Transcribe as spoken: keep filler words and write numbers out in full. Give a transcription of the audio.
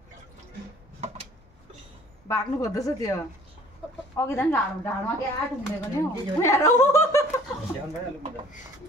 भाग्नु खोज्दैछ त्यो। अघि झन् ढाड ढाडमा क्या टुङ्गेको नि हौ। यहाँ।